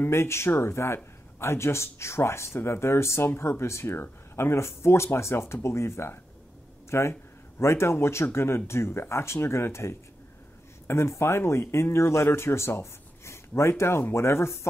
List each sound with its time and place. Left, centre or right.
0.0 s speech: left